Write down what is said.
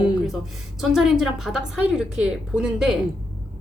그래서 전자레인지랑 바닥 사이를 이렇게 보는데.